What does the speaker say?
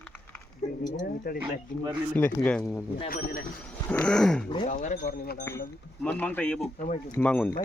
ले, गए। मन मांगता ये बुक। मांगुन।